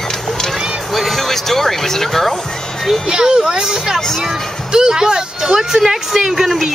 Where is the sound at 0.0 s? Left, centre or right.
Centre.